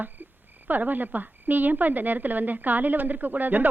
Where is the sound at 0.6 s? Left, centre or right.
Right.